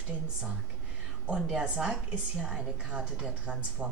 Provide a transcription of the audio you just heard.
Den Sarg. Und der Sarg ist hier eine Karte der Transformation.